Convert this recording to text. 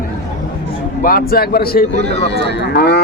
বাচ্চা একবারে সেই প্রিন্টের বাচ্চা।